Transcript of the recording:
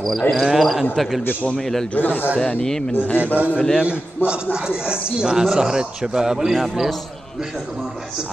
والآن أنتقل بكم إلى الجزء الثاني من هذا الفيلم مع سهرة شباب نابلس. نحن كمان رح.